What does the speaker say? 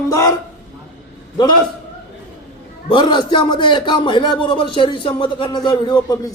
आमदार दडस भर रस्त्यामध्ये एका महिलेबरोबर शरीर संबंध करण्याचा व्हिडिओ पब्लिश.